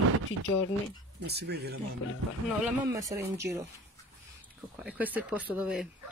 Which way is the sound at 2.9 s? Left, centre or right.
Centre.